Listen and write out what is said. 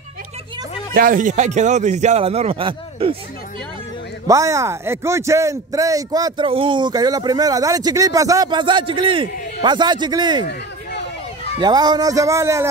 Es que aquí no se puede. Ya quedó iniciada la norma. Vaya, escuchen, 3 y 4. Cayó la primera. Dale, Chiclín, pasá, pasá, Chiclín. Pasá, Chiclín. De abajo no se vale.